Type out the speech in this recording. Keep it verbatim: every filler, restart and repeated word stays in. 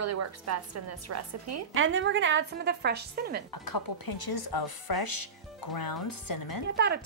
Really works best in this recipe. And then we're gonna add some of the fresh cinnamon. A couple pinches of fresh ground cinnamon. About a